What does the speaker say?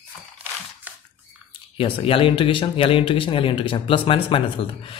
हे असं, याला इंटिग्रेशन, याला इंटिग्रेशन, याला integration, plus minus minus झालं.